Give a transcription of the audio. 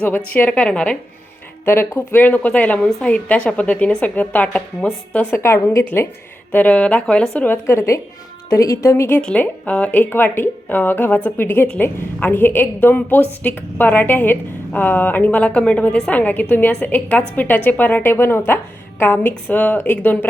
सोबत शेअर करणार आहे. तर खूप वेळ नको जायला म्हणून साहित्य अशा पद्धतीने सगळं ताटात मस्त असं काढून घेतले. तर दाखवायला सुरुवात करते. तर इथं मी घेतले एक वाटी गव्हाचं पीठ घेतले आणि हे एकदम पौष्टिक पराठे आहेत. आणि मला कमेंटमध्ये सांगा की तुम्ही असं एकाच पिठाचे पराठे बनवता का मिक्स एक दोन.